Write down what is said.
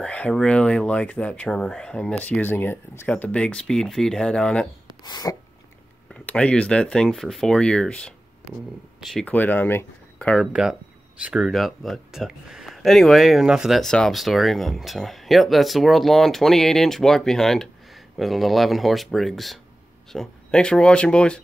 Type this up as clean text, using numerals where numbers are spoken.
I really like that trimmer. I miss using it. It's got the big speed feed head on it. I used that thing for 4 years. She quit on me. Carb got screwed up, but anyway, enough of that sob story. But yep, that's the World Lawn 28-inch walk behind with an 11 horse Briggs. So thanks for watching, boys.